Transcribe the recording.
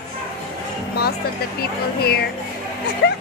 Most of the people here.